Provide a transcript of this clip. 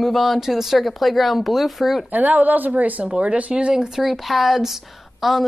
Move on to the Circuit Playground Bluefruit, and that was also pretty simple. We're just using 3 pads on the